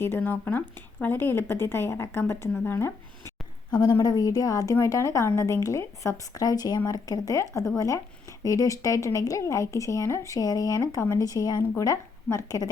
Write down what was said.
ചെയ്ത് നോക്കണം. വളരെ എളുപ്പത്തിൽ തയ്യാറാക്കാൻ പറ്റുന്നതാണ്. അപ്പോൾ നമ്മുടെ വീഡിയോ ആദ്യമായിട്ടാണ് കാണുന്നതെങ്കിൽ സബ്സ്ക്രൈബ് ചെയ്യാൻ മറക്കരുത്. അതുപോലെ വീഡിയോ ഇഷ്ടമായിട്ടുണ്ടെങ്കിൽ ലൈക്ക് ചെയ്യാനും ഷെയർ ചെയ്യാനും കമൻറ്റ് ചെയ്യാനും കൂടെ മറക്കരുത്.